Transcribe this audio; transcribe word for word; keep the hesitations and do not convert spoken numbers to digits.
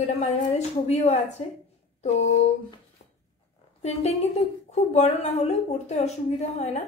এটা মাঝে মাঝে ছবিও আছে। তো প্রিন্টিং কিন্তু খুব বড় না হলেও পড়তে অসুবিধা হয় না।